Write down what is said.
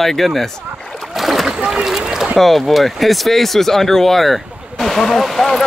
My goodness. Oh boy. His face was underwater.